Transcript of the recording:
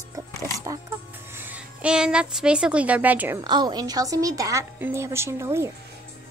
Put this back up. And that's basically their bedroom. Oh, and Chelsea made that, and they have a chandelier.